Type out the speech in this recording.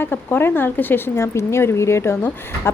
കുറേ നാൾക്ക് ശേഷം ഞാൻ പിന്നെ ഒരു വീഡിയോ ആയിട്ട് വന്നു.